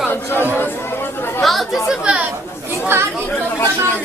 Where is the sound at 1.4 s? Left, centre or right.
Centre.